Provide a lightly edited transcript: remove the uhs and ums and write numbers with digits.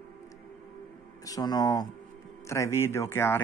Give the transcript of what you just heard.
Sono tre video che ha